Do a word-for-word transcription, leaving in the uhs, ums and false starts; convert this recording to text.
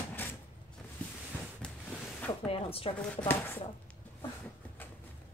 Hopefully I don't struggle with the box at all.